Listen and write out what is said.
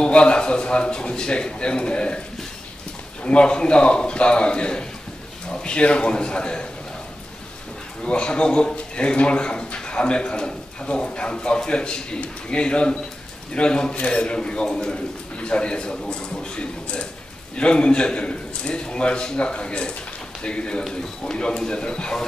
정부가 나서서 한 정책 때문에 정말 황당하고 부당하게 피해를 보는 사례거나 그리고 하도급 대금을 감액하는 하도급 단가 후려치기 등의 이런 형태를 우리가 오늘 이 자리에서도 우리가 볼 수 있는데 이런 문제들이 정말 심각하게 제기되어져 있고 이런 문제들을 바로.